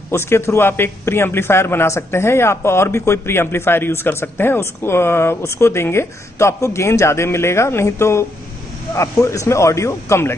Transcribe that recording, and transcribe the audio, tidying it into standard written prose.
उसके थ्रू आप एक प्री एम्पलीफायर बना सकते हैं या आप और भी कोई pre amplifier use कर सकते हैं, उसको देंगे तो आपको गेन ज़्यादा मिलेगा, नहीं तो आपको इसमें ऑडियो कम लगेगा।